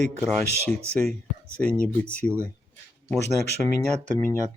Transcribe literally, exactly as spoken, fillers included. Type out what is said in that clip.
Кращий, цей, цей ніби цілий. Можна, якщо міняти, то міняти.